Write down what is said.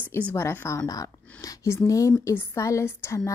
This is what I found out. His name is Silas.